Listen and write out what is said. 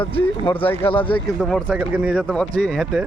Motor cycle আছে, কিন্তু motor সাইকেলকে নিয়ে যেতে পারছি হেঁটে।